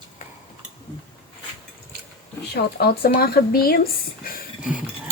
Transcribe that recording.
Shout out sa mga kabibs.